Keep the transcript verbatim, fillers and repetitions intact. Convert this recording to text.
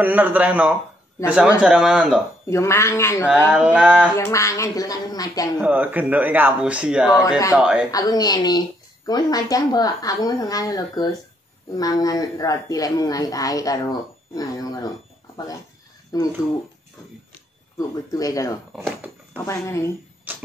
Bener trehno. Wis sampean jarang mangan to? Yo mangan. Alah. Ya mangan delok madang. Oh, genduke ngapusi ya ketoke. Aku ngene. Kuwi madang mbok aku wis nganu lho Gus. Mangan roti lek mung ae karo nganu karo apa kae? Tunggu. Bu betul e karo. Apa ngene?